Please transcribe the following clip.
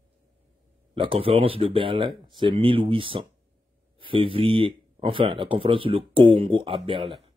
La conférence de Berlin, c'est 1800, février. Enfin, la conférence sur le Kongo à Berlin.